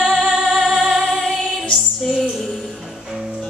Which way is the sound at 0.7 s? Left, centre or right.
Centre.